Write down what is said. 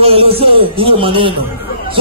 Nielezee hiyo maneno.